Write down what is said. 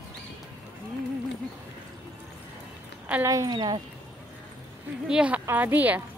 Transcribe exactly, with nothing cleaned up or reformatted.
अलाई मीनार ये आधी है।